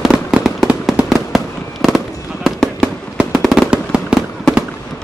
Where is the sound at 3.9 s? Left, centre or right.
Centre.